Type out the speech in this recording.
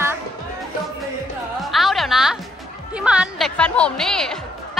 เอาเดี๋ยวนะ พี่มันเด็กแฟนผมนี่